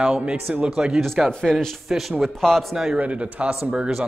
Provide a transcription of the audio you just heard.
Now it makes it look like you just got finished fishing with Pops. Now you're ready to toss some burgers on.